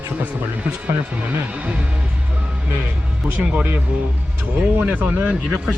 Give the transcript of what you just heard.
메트로버스 관련 표지판을 보면은 네, 도심거리 뭐 저온에서는 280.